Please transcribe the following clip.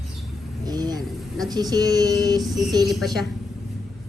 Ayan. Nagsisili pa siya.